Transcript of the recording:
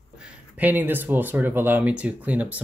Painting this will sort of allow me to clean up some